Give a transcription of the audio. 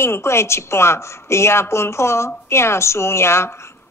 过一半，伫遐奔波拼输赢。